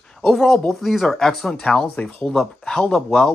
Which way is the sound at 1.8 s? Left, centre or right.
Left.